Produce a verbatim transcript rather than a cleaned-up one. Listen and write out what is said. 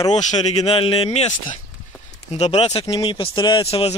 Хорошее оригинальное место. Добраться к нему не представляется возможным.